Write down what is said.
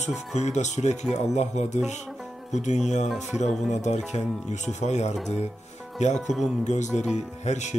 Yusuf kuyuda sürekli Allah'ladır. Bu dünya Firavun'a darken Yusuf'a yardı. Yakup'un gözleri her şey.